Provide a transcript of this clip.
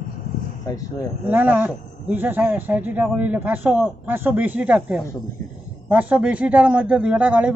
না, না, 260 লিটার করিলে 520 লিটার তেল। 520 লিটার। 520 লিটারের মধ্যে দুইটা গাড়ি।